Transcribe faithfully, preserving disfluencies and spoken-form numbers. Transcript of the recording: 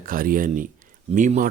కార్యాన్ని మీ మాట.